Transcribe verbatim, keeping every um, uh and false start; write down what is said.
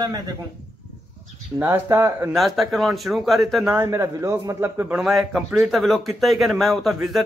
मैं देखूं। नाश्ता नाश्ता करवाना शुरू कर दिता ना ही मेरा व्लॉग मतलब कि बनवाए कंप्लीट तो व्लॉग कितना ही कि मैं उतना विजिट।